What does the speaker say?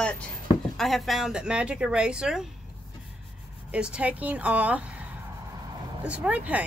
But I have found that Magic Eraser is taking off the spray paint.